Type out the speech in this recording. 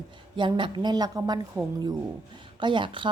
ยังหนักแน่นแล้วก็มั่นคงอยู่ ก็อยากเข้า